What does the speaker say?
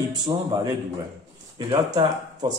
Y vale 2. In realtà forse.